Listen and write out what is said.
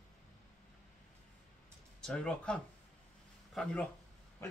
자, 이리 와, 칸. 칸, 이리 와.